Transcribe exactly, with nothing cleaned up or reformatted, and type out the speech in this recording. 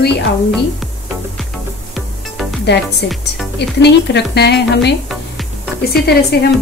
हुई आऊंगी। That's it, इतने ही रखना है हमें। इसी तरह से हम।